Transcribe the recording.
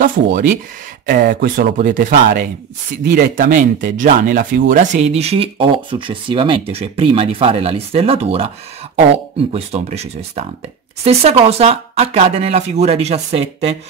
Fuori, questo lo potete fare direttamente già nella figura 16 o successivamente, cioè prima di fare la listellatura o in questo preciso istante. Stessa cosa accade nella figura 17.